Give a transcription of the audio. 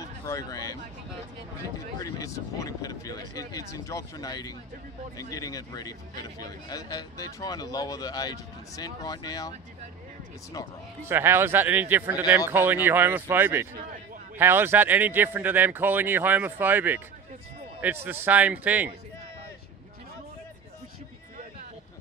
Program is supporting pedophilia. It's indoctrinating and getting it ready for pedophilia. They're trying to lower the age of consent right now. It's not right. So how is that any different to them calling you homophobic? How is that any different to them calling you homophobic? It's the same thing.